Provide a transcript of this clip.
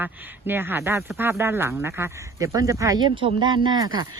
เนี่ยค่ะ ด้านสภาพด้านหลังนะคะ เดี๋ยวเปิ้ลจะพาเยี่ยมชมด้านหน้าค่ะ